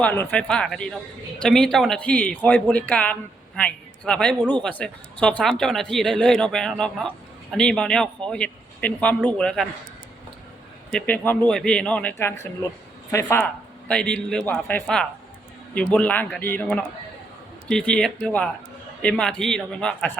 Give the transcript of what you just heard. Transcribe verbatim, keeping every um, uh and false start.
ว่ารถไฟฟ้าก็ดีเนาะจะมีเจ้าหน้าที่คอยบริการให้ถ้าไผบ่รู้ก็สอบถามเจ้าหน้าที่ได้เลยเนาะไปน้องเนาะอันนี้บ่าวแนวขอเฮ็ดเป็นความรู้แล้วกัน เฮ็ดเป็นความรู้ให้พี่น้องในการขึ้นรถไฟฟ้าใต้ดินหรือว่าไฟฟ้า อยู่บนรางก็ดีเนาะเนาะ บี ที เอส หรือว่า เอ็ม อาร์ ที เนาะเป็นว่าก็